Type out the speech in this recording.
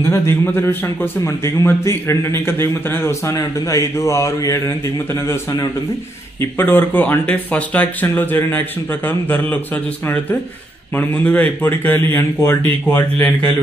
ముందుగా దిగుమతుల విషయానికి వస్తే మన దిగుమతి 2 ఇంకా దిగుమతి అనేది వస్తూనే ఉంటుంది. 5, 6, 7 అనేది దిగుమతి అనేది వస్తూనే ఉంటుంది. ఇప్పటి వరకు అంటే ఫస్ట్ యాక్షన్ లో జరిగిన యాక్షన్ ప్రకారం ధరలు ఒకసారి చూసుకున్నట్లయితే మనం ముందుగా ఈ పొడికాయలు, ఎన్ క్వాలిటీ, క్వాలిటీ లేని కాయలు.